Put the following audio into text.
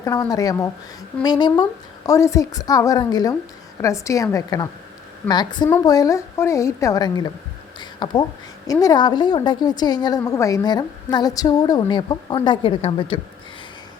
വെക്കണമെന്നറിയാമോ? Minimum ഒരു 6 അവറെങ്കിലും rest ചെയ്യാൻ വെക്കണം. മാക്സിമം പോയാൽ ഒരു 8 അവറെങ്കിലും. അപ്പോൾ ഇന്ന് രാവിലെ ഉണ്ടാക്കി വെച്ച് കഴിഞ്ഞാൽ നമുക്ക് വൈകുന്നേരം നല്ല ചൂട് ഉണ്ണിയപ്പം ഉണ്ടാക്കിയെടുക്കാൻ പറ്റും.